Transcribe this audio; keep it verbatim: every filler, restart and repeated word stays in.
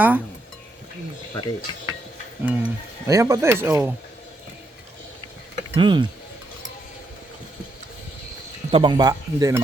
Patis. Mm. Ayan patis, oh. Hmm. Tabang ba? Hindi naman.